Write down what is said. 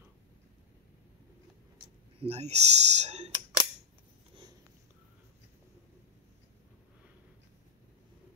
Nice.